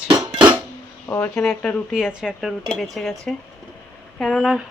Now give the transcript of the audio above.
ও এখানে একটা রুটি আছে, একটা রুটি বেঁচে গেছে, কেননা।